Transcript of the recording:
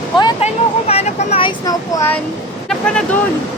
Oy, antayin mo ako mahanap ka maayos na upuan. Hanap ka na dun.